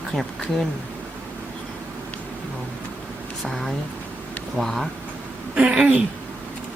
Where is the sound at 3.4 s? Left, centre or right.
Centre.